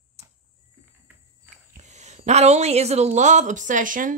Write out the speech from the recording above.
Not only is it a love obsession,